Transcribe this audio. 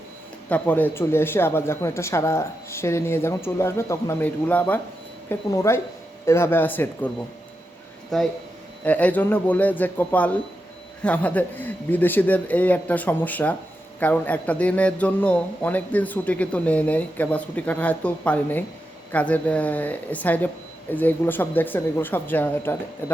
তারপরে চলে এসে আবার যখন এটা সারা সেরে নিয়ে যখন চলে আসবে তখন আমি এগুলো আবার ফের পুনরায় এভাবে সেট করব। তাই এই জন্য বলে যে কপাল আমাদের বিদেশিদের এই একটা সমস্যা, কারণ একটা দিনের জন্য অনেক দিন ছুটি কিন্তু নিয়ে নেই বা ছুটি কাটা হয়তো পারি নেই। কাজের সাইডে যে এগুলো সব দেখছেন, এগুলো সব জেনারেটার এটা।